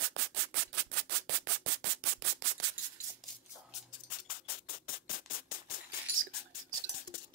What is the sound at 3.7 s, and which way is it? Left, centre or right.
Rub, left.